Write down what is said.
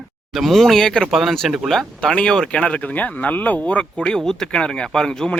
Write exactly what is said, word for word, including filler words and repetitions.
இந்த மூணு ஏக்கர் பதினஞ்சு சென்ட்டுக்குள்ள தனியாக ஒரு கிணறு இருக்குதுங்க. நல்ல ஊறக்கூடிய ஊத்து கிணறுங்க. பாருங்க, ஜூம்.